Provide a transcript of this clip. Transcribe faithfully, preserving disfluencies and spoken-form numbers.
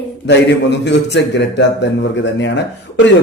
ധൈര്യം വന്നു ചോദിച്ച ഗ്രേറ്റ തുൻബർഗ് തന്നെയാണ്. ഒരു ചോദ്യം.